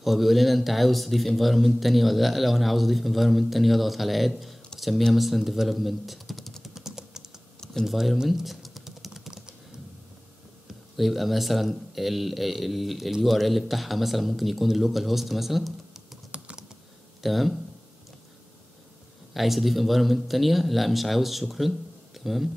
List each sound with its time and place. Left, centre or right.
0.0 s speech: centre
6.6 s typing: centre
7.8 s speech: centre
8.3 s typing: centre
11.0 s speech: centre
16.3 s typing: right
17.2 s speech: centre
19.3 s speech: centre